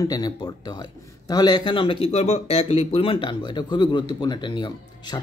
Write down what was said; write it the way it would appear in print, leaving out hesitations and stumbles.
টেনে পড়তে হয়। তাহলে এখানে আমরা কি করব, এক আলিফ পরিমাণ টানবো। এটা খুবই গুরুত্বপূর্ণ একটা নিয়ম।